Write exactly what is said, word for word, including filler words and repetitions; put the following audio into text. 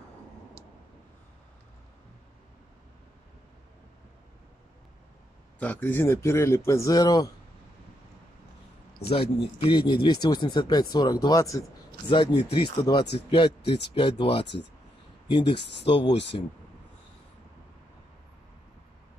Так, резина Pirelli P ноль. Задний, передний двести восемьдесят пять сорок двадцать, задний триста двадцать пять тридцать пять двадцать. Индекс сто восемь.